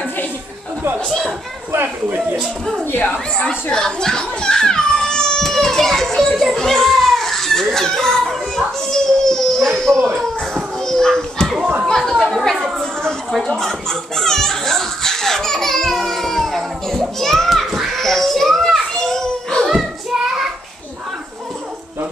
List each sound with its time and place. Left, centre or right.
2.0 s speech: right
2.9 s speech: left
3.7 s a sound: centre
5.4 s a child's voice: centre
6.3 s children playing: centre
7.7 s a child's voice: centre
10.1 s children playing: centre
12.0 s speech: centre
12.7 s children playing: centre
17.6 s a sound: centre
17.9 s children playing: centre
19.7 s child singing: centre